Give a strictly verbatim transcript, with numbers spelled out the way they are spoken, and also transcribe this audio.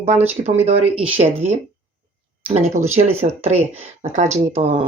Баночки помідорів і ще дві. У мене вийшло три накладені.